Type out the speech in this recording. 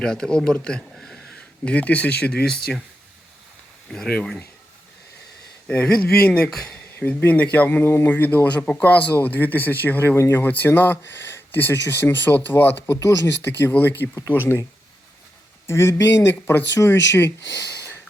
Оберти 2200 гривень. Відбійник. Відбійник я в минулому відео вже показував. 2000 гривень його ціна, 1700 Вт потужність, такий великий потужний відбійник, працюючий.